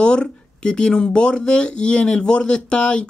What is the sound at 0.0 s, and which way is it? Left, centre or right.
Speech, centre.